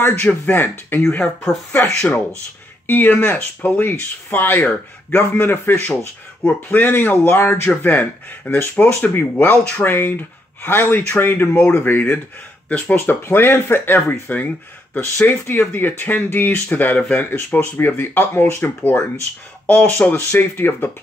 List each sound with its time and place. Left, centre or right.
0.0 s a man's voice: left
2.0 s speech: centre
2.9 s a man's voice: left
3.3 s a man's voice: left
19.6 s speech: left
20.2 s a man's voice: left